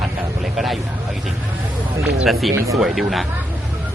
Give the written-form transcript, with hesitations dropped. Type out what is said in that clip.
พันกันตัวเล็กก็ได้อยู่นะเอาจริงๆแต่สีมันสวยดูนะ